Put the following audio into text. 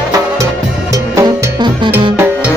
(no speech)